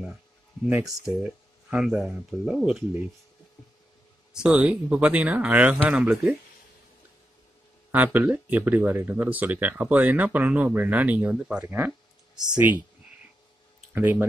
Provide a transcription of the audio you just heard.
Next அந்த ஆப்பிளில் ஒரு லீஃப். ஸோ இப்போ பார்த்தீங்கன்னா அழகாக நம்மளுக்கு ஆப்பிள் எப்படி வரையணுங்கிறத சொல்லிக்கிறேன். அப்போ என்ன பண்ணணும் அப்படின்னா நீங்கள் வந்து பாருங்கள், சி அதே மாதிரி.